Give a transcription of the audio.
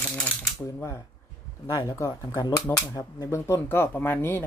ทำงานของปืนว่า ได้แล้วก็ทำการลดนกนะครับ ในเบื้องต้นก็ประมาณนี้